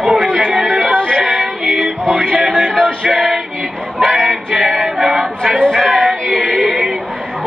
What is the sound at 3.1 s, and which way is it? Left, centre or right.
Male singing, centre.